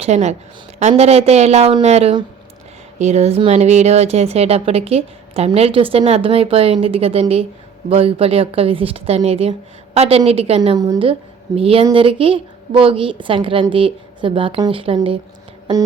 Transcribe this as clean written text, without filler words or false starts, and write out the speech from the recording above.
Channel. అందరైతే ఎలా ఉన్నారు? ఈరోజు మన వీడియో చేసేటప్పటికి తమిళ చూస్తేనే అర్థమైపోయింది కదండి భోగిపల్లి యొక్క విశిష్టత అనేది. వాటన్నిటికన్నా ముందు మీ అందరికీ భోగి సంక్రాంతి శుభాకాంక్షలు అండి.